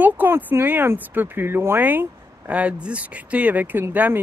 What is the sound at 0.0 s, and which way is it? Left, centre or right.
Speech, right.